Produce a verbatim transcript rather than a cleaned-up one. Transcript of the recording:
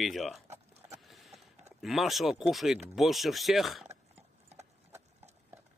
Видео. Маршал кушает больше всех.